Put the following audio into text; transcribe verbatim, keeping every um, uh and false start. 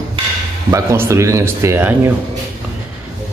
Va a construir en este año.